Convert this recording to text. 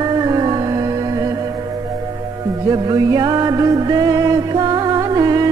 जब यार देखा।